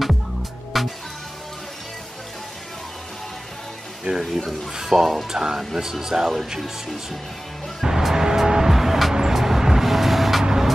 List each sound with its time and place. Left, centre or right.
0.0 s music: centre
4.1 s speech: right
4.7 s speech: centre
7.8 s music: centre